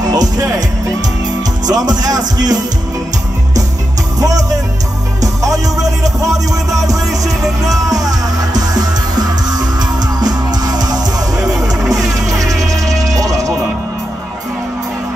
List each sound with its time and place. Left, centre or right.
0.0 s music: right
1.7 s music: right
4.2 s music: right
12.1 s music: right